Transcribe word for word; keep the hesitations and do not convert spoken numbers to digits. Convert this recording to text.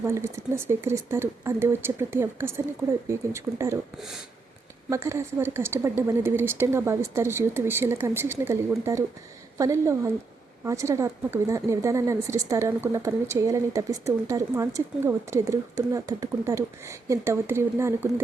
సవాలు విసిరినా స్వీకరిస్తారు. అంది వచ్చే ప్రతి అవకాశాన్ని కూడా ఉపయోగించుకుంటారు. మకర రాశి వారు కష్టపడ్డం అనేది వీరు ఇష్టంగా భావిస్తారు. జీవిత విషయాల్లో క్రమశిక్షణ కలిగి ఉంటారు. పనుల్లో ఆచరణాత్మక విధా విధానాన్ని అనుసరిస్తారు. అనుకున్న పనిని చేయాలని తపిస్తూ ఉంటారు. మానసికంగా ఒత్తిడి ఎదురుతున్నా తట్టుకుంటారు. ఎంత ఒత్తిడి ఉన్నా అనుకున్నది.